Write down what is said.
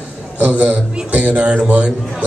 Of the band Iron and Wine.